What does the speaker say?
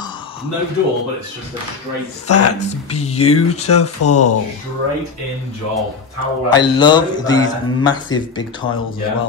No door, but it's just a straight That's beautiful. Straight in job. Towel I love these massive big tiles as well.